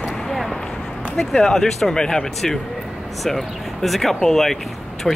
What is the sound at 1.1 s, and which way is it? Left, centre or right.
A woman's voice, centre.